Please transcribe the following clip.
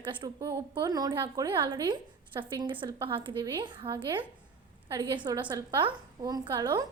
ಅಷ್ಟು ಉಪ್ಪು ನೋಡಿ ಹಾಕ್ಕೊಳ್ಳಿ. ಆಲ್ರೆಡಿ ಸ್ಟಫಿಂಗ್ಗೆ ಸ್ವಲ್ಪ ಹಾಕಿದ್ದೀವಿ. ಹಾಗೆ ಅಡುಗೆ ಸೋಡಾ ಸ್ವಲ್ಪ, ಓಂಕಾಳು.